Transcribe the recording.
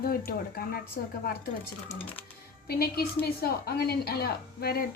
ഇട്ട് കൊടുക്കാം, നട്ട്സും ഒക്കെ വറുത്ത് വെച്ചിരിക്കുന്നത്. പിന്നെ കിസ്മിസോ അങ്ങനെ അല്ല വേറെ.